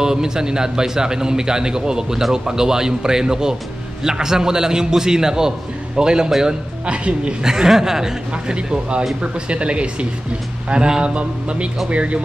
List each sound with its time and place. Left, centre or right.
0.0 s a man's voice: centre
7.4 s a man's voice: centre
8.3 s speech: right